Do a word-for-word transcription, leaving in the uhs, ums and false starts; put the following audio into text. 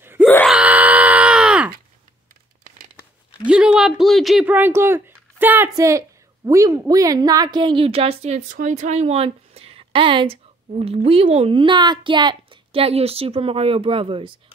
Rah! You know what, Blue Jeep Wrangler? That's it. We, we are not getting you Just Dance twenty twenty-one, and we will not get, get your Super Mario Brothers.